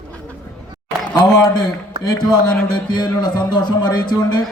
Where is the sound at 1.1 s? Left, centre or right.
Left.